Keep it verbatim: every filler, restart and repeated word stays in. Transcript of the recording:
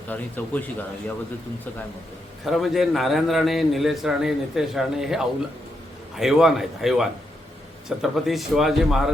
सरकारने चौकशी करावी, याबद्दल तुमचं काय मत आहे? खरं म्हणजे नारायण राणे, निलेश राणे, नितेश राणे हे औल हैवान आहेत, हैवान. छत्रपती शिवाजी महाराज.